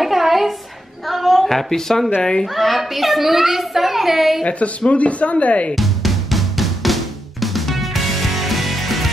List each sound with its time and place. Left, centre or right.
0.0 s a sound: centre
1.7 s speech: centre
2.5 s a child's voice: centre
4.5 s speech: left
5.8 s drum kit: centre
7.5 s music: centre